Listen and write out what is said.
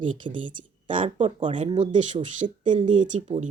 রেখে দিয়েছি। তারপর কড়াইয়ের মধ্যে সর্ষের তেল দিয়েছি।